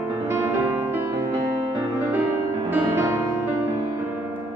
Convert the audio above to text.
(no speech)